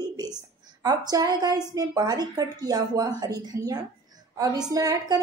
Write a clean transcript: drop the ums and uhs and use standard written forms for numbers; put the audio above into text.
बेसन। अब जाएगा इसमें बारीक कट किया हुआ हरी धनिया। अब इसमें ऐड करें।